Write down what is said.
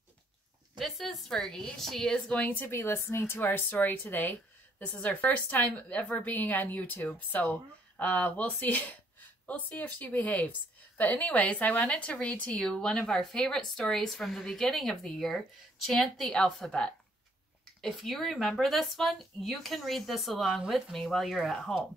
This is Fergie. She is going to be listening to our story today. This is her first time ever being on YouTube, so we'll see. We'll see if she behaves. But anyways, I wanted to read to you one of our favorite stories from the beginning of the year, Chant the Alphabet. If you remember this one, you can read this along with me while you're at home.